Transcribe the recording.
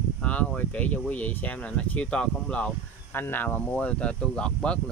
Đó, quay kỹ cho quý vị xem là nó siêu to khổng lồ. Anh nào mà mua thì tôi gọt bớt.